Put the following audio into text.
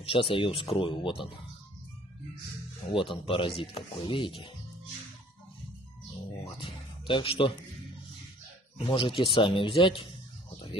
Сейчас я ее вскрою. Вот он. Вот он, паразит какой, видите? Вот. Так что можете сами взять. Вот так.